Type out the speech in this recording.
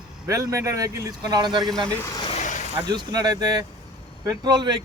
Well maintain vehicle తీసుకుని రావడం జరిగిందండి. అది చూసుకున్నట్టయితే పెట్రోల్ వెహికల్.